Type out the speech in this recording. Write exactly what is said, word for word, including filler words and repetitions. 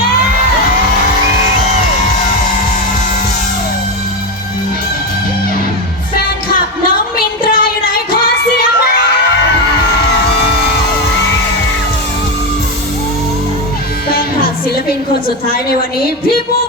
แฟนคลับน้องมินตราอยู่ไหนขอเสียงหน่อย แฟนคลับศิลปินคนสุดท้ายในวันนี้ พี่ปู